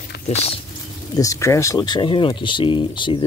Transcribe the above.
This grass looks right here, like you see